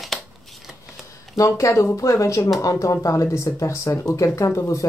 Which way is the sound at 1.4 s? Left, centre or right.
Left.